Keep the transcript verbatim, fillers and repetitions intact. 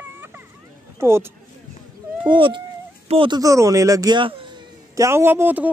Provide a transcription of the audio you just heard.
पोत पोत पोत तो रोने लग गया। क्या हुआ पोत को?